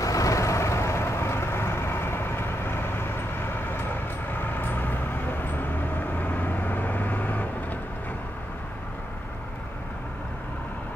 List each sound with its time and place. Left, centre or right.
0.0 s vehicle: left
4.3 s vehicle: left